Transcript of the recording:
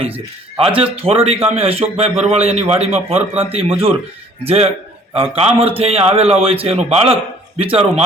છે. આજે થોરડી ગામે અશોકભાઈ બરવાળિયાની વાડીમાં પરપ્રાંતીય મજૂર જે કામ અર્થે અહીંયા આવેલા હોય છે, એનું બાળક બિચારું.